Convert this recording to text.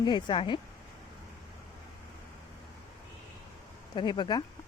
घ्यायचं आहे. तर हे बघा.